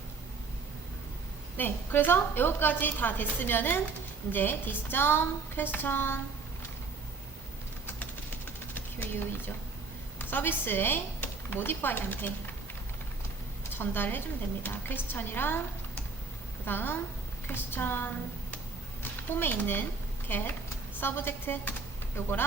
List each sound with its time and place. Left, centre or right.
1.5 s a woman's voice: left
8.7 s a sound: left
10.2 s speech: left
13.7 s a woman's voice: left
19.3 s a woman's voice: left